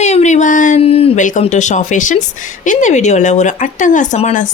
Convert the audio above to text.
Everyone, welcome to Shah Fashions. இந்த வீடியோவில் ஒரு அட்டகாசமான